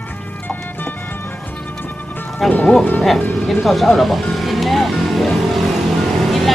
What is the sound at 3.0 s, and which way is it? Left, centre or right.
Music, centre.